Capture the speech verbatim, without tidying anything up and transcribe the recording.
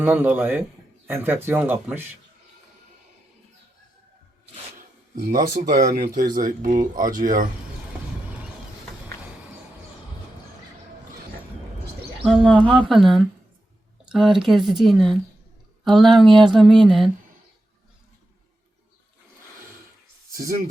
Bundan dolayı enfeksiyon kapmış. Nasıl dayanıyorsun teyze bu acıya? Allah hapının, ağrı kesiciyle, Allah'ın yardımıyla. Sizin